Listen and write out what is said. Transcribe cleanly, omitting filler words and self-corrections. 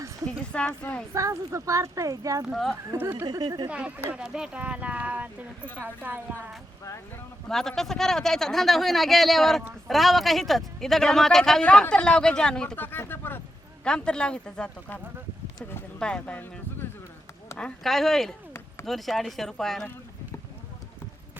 तिची सासू आहे. सासूचं पार्ट आहे जानू. काय तुम्हाला भेटायला तुम्ही कुशाल चालला. मग आता कसं करावं? त्याचा धंदा होईना गेल्यावर राहावं का हिथंच? इथं माते खावी का? काम तर लाव ग जानू इथं कुठं काम तर लाव, इथं जातो काम सगळेजण बाया बाया मिळून. काय होईल 200-250 रुपयानं?